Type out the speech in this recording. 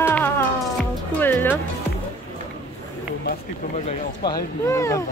Wow, cool, ne? So, Maske können wir gleich auch behalten.